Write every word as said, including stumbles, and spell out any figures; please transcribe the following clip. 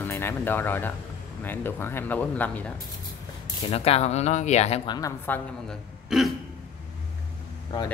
Này nãy mình đo rồi đó, nãy được khoảng hai mươi bốn, hai mươi lăm gì đó, thì nó cao hơn, nó dài hơn khoảng năm phân nha mọi người. Rồi.